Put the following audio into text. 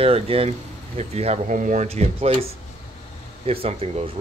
There again, if you have a home warranty in place, if something goes